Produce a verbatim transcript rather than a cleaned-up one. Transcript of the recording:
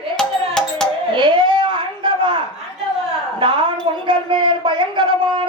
ஏ ஆண்டவா, நான் உங்கள் மேல் பயங்கரமான.